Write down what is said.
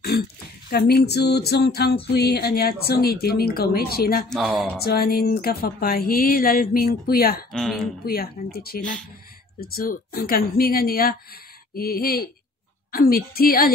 Ka hming chu Chawngthangpui ania, Chawngi tih hming ko mai thin a. Chuanin ka fapa hi Lalhmingpuia, Hmingpuia kan ti thin a. Chu chu kan hming a ni a. Ih hei a mit hi a.